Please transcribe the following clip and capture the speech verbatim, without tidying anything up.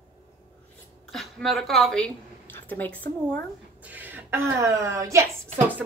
I'm out of coffee. I have to make some more. Uh, yes, so some